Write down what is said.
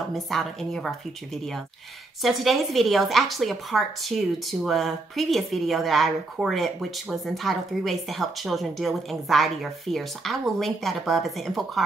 Don't miss out on any of our future videos. So today's video is actually a part two to a previous video that I recorded, which was entitled 3 Ways to Help Children Deal with Anxiety or Fear. So I will link that above as an info card.